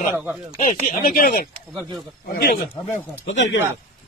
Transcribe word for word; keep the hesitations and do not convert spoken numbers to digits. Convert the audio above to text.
ஏய், சி, அப்படியே கீழே உட்காரு. கீழே உட்காரு. உட்காரு, கீழே உட்காரு.